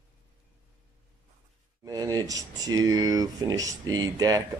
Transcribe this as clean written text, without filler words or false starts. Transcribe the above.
Managed to finish the deck